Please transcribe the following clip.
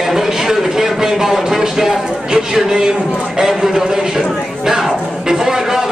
And make sure the campaign volunteer staff gets your name and your donation. Now, before I draw